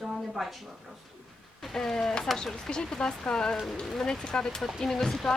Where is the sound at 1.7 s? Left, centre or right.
Centre.